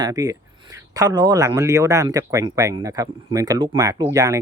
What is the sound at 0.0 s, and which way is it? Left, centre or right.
A man's voice, centre.